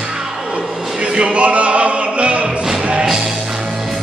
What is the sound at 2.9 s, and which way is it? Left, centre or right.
Music, centre.